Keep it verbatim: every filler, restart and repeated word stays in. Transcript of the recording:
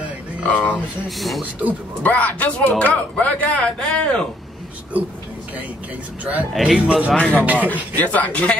Um, You stupid, bro. Bro, I just woke up, bro. God damn. You stupid. You can't, can't subtract. Hey, he must. I ain't gonna lie. Yes, I can.